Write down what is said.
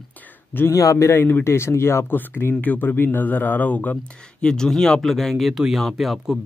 जो ही आप मेरा इनविटेशन ये आपको स्क्रीन के ऊपर भी नज़र आ रहा होगा, ये जो ही आप लगाएंगे तो यहाँ पे आपको।